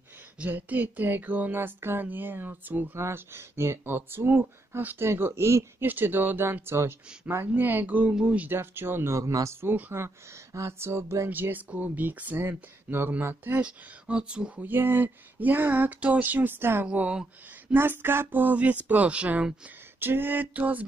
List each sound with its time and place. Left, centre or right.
0.4 s speech: right
3.0 s speech: right
5.9 s speech: right
8.5 s speech: right
9.6 s speech: right
10.0 s speech: right
11.2 s speech: right
14.6 s speech: right
16.8 s speech: centre
17.7 s speech: right
20.0 s speech: right